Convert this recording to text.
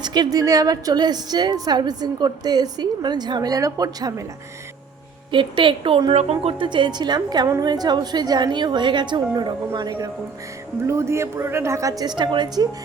আজকের দিনে আবার চলে এসছে সার্ভিসিং করতে এসি, মানে ঝামেলার ওপর ঝামেলা। কেকটা একটু অন্যরকম করতে চেয়েছিলাম, কেমন হয়েছে অবশ্যই জানিও। হয়ে গেছে অন্যরকম, আরেক রকম। ব্লু দিয়ে পুরোটা ঢাকার চেষ্টা করেছি।